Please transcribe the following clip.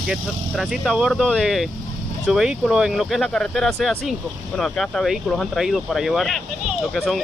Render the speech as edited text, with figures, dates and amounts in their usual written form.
Que transita a bordo de su vehículo en lo que es la carretera CA5. Bueno, acá hasta vehículos han traído para llevar lo que son.